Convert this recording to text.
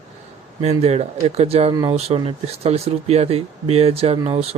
મેંદરડા 1945 રૂપિયાથી 2900.